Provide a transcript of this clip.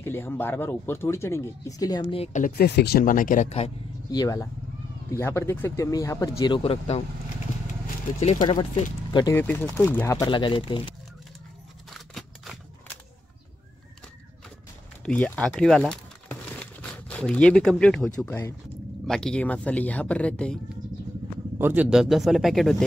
के लिए हम बार बार ऊपर थोड़ी चढ़ेंगे, इसके लिए हमने एक अलग से सेक्शन बना के रखा है, ये वाला। तो यहाँ पर देख सकते हो मैं यहाँ पर जीरो को रखता हूँ। तो चलिए फटाफट से कटे हुए पीसेस को यहाँ पर लगा देते हैं। तो ये आखिरी वाला और ये भी कंप्लीट हो चुका है। बाकी के मसाले यहाँ पर रहते हैं और जो 10-10 वाले पैकेट होते हैं।